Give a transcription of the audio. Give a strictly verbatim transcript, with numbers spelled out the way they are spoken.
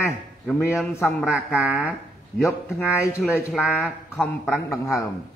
គ្មានសម្រាកការយប់ថ្ងៃឆ្លេឆ្លាខំប្រឹងដង្ហើម។